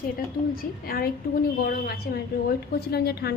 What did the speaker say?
এটা তুলছি, আর একটুখানি গরম আছে, মানে একটু ওয়েট করছিলাম যে ঠান্ডা।